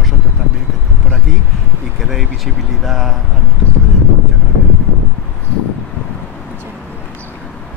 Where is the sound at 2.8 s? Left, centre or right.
Centre.